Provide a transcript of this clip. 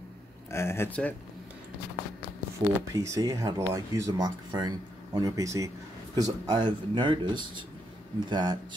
headset for PC, how to like use a microphone on your PC, because I've noticed that